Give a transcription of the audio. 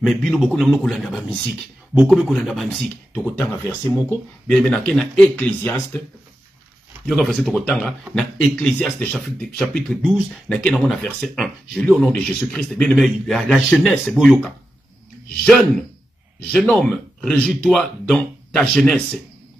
Mais bino bokomi na bino kolanda bamiziki, bokomi kolanda bamiziki. Tokotanga verset moko, bien aimé, nake na Ecclésiaste. Yoka verset tokotanga na Ecclésiaste chapitre 12, nake nango na verset 1. Je lis au nom de Jésus-Christ. Bien aimé, la jeunesse, boyoka. Jeune homme, réjouis-toi dans ta jeunesse.